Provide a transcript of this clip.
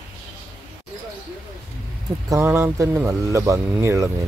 കാണാൻ തന്നെ നല്ല ഭംഗിയുള്ള മീൻ.